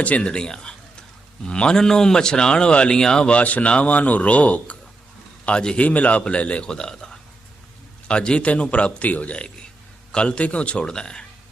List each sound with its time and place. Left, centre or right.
0.0 s a man's voice: left
10.1 s speech: centre